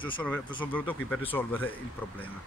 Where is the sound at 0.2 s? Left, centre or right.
Centre.